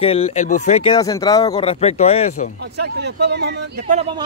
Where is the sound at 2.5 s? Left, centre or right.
Right.